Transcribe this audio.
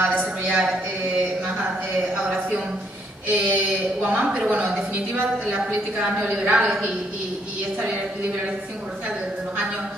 Desarrollar más Adoración Guamán, pero bueno, en definitiva las políticas neoliberales y esta liberalización comercial desde los años